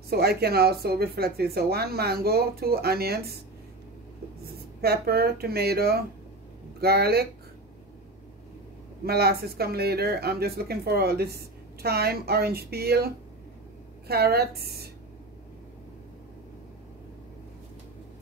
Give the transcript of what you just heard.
So I can also reflect it. So 1 mango, 2 onions, pepper, tomato, garlic. Molasses come later. I'm just looking for all this thyme, orange peel, carrots.